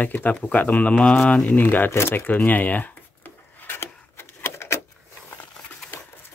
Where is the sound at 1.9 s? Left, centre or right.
Left.